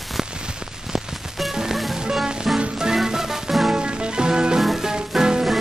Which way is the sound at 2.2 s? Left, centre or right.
Centre.